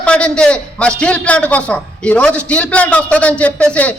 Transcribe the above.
పడింది మా steel plant కోసం. ఈ రోజు స్టీల్ ప్లాంట్ వస్తుందని చెప్పేసి.